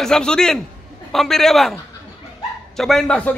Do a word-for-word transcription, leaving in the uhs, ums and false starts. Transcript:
Samsudin, mampir ya bang. Cobain bakso.